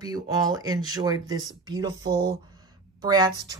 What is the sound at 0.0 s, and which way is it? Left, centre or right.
Speech, centre.